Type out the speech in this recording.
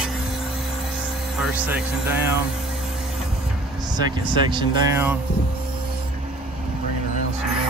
First section down, second section down. Bring it around some more.